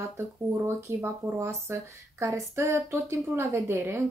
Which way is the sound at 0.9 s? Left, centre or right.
Right.